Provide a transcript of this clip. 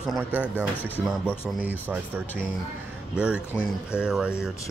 Something like that. Down to 69 bucks on these, size 13. Very clean pair right here too.